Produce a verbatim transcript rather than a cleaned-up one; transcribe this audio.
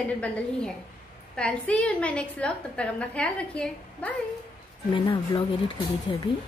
Bundle ही है। तो I see you in my next vlog, तब तक अपना ख्याल रखिए, बाय। मैं ना व्लॉग एडिट कर रही थी अभी।